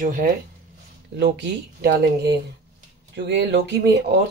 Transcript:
जो है लौकी डालेंगे, क्योंकि लौकी में और।